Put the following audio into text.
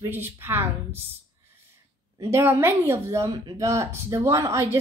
British pounds. There are many of them, but the one I just